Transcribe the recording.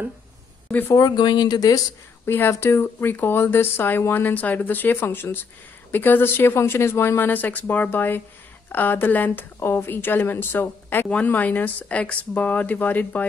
Before going into this, we have to recall the psi1 and psi2 of the shape functions, because the shape function is 1 minus x bar by the length of each element. So 1 minus x bar divided by